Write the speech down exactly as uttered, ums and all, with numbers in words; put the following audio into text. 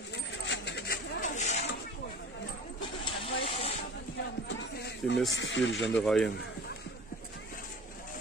Die misst hier die Schendereien.